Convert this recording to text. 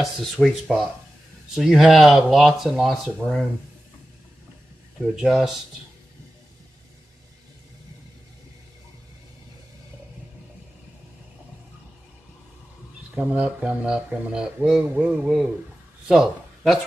That's the sweet spot. So you have lots and lots of room to adjust. She's coming up, coming up, coming up. Whoa, whoa, whoa. So that's